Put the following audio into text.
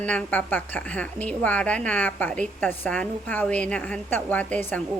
pāpaggahanivāraṇā parittassānubhāvena hantvā tesaṃ